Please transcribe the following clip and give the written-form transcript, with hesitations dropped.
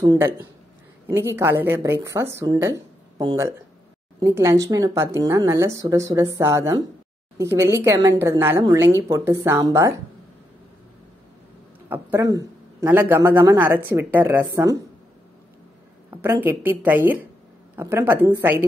சுண்டல். இன்றைக்கி காலையில் பிரேக்ஃபாஸ்ட் சுண்டல் பொங்கல். இன்றைக்கி லஞ்ச் மெனு பார்த்திங்கன்னா நல்லா சுட சுட சாதம். இன்றைக்கி வெள்ளிக்கிழமைன்றதுனால முள்ளங்கி போட்டு சாம்பார், அப்புறம் நல்லா கமகமன்னு அரைச்சி விட்ட ரசம், அப்புறம் கெட்டி தயிர், அப்புறம் பார்த்திங்கன்னா சைடு.